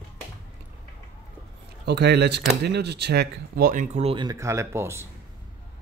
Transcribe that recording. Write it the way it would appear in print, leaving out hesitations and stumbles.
Okay, let's continue to check what included in the Carlett box.